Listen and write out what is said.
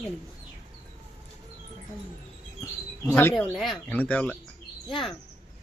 சாப்பிட்றியா ஒன்று? எனக்கு தேவையில்ல. ஏன்?